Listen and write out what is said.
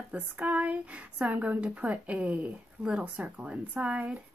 The sky, so I'm going to put a little circle inside.